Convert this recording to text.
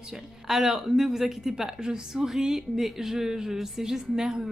Alors ne vous inquiétez pas, je souris, mais c'est juste nerveux.